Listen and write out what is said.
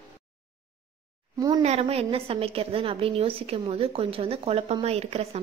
3 நேரமும் என்ன சமைக்கிறதுன்னு அப்படின்னு யோசிக்கும் போது கொஞ்சம் வந்து குழப்பமாக இருக்கிற.